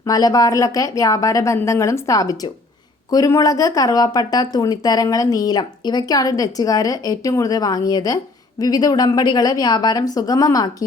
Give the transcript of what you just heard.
മലബാറിലൊക്കെ വ്യാപാര ബന്ധങ്ങളും സ്ഥാപിച്ചു. കുരുമുളക്, കറുവാപ്പട്ട, തുണിത്തരങ്ങൾ, നീലം ഇവയ്ക്കാണ് ഡച്ചുകാർ ഏറ്റവും കൂടുതൽ വാങ്ങിയത്. വിവിധ ഉടമ്പടികൾ വ്യാപാരം സുഗമമാക്കി.